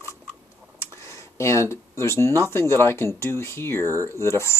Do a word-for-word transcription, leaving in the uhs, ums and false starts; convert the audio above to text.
And there's nothing that I can do here that affects